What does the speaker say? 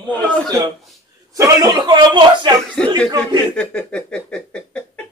Mouse trap. So look how a mouse trap, just a little bit.